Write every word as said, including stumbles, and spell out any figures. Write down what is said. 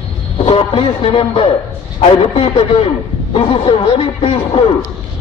So please remember, I repeat again, this is a very peaceful.